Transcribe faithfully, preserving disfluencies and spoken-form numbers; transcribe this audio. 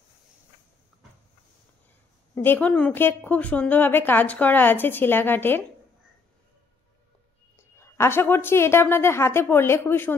দেখুন, মুখে খুব সুন্দরভাবে কাজ করা আছে ছিলাকাঠের। আশা করছি এটা আপনাদের হাতে পড়লে খুবই সুন্দর।